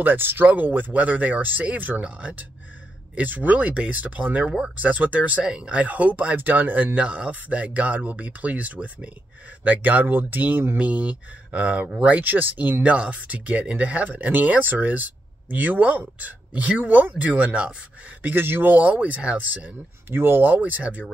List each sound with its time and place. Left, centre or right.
0.0 s speech: right
2.0 s speech: right
3.2 s speech: right
10.8 s speech: right
12.8 s speech: right
18.2 s speech: right
20.1 s speech: right